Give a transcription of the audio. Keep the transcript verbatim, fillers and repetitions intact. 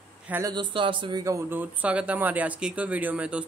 Hello दोस्तों, आप सभी का बहुत बहुत स्वागत है हमारे आज की एक वीडियो में। दोस्तों।